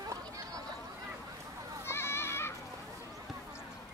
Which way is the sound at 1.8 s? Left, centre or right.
Left.